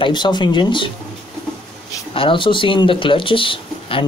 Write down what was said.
Types of engines and also seen the clutches and